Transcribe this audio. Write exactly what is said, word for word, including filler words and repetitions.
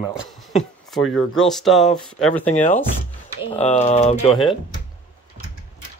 For your grill stuff, everything else. Uh, go ahead.